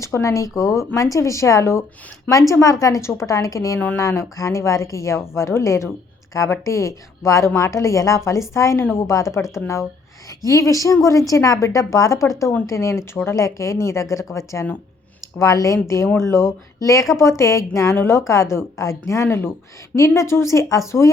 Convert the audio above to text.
నీకు మంచి విషయాలు, మంచి మార్గాన్ని చూపటానికి నేనున్నాను. కానీ వారికి ఎవ్వరూ లేరు. కాబట్టి వారు మాటలు ఎలా ఫలిస్తాయని నువ్వు బాధపడుతున్నావు. ఈ విషయం గురించి నా బిడ్డ బాధపడుతూ ఉంటే నేను చూడలేకే నీ దగ్గరకు వచ్చాను. వాళ్ళేం దేవుళ్ళో లేకపోతే జ్ఞానులో కాదు, అజ్ఞానులు. నిన్ను చూసి అసూయ.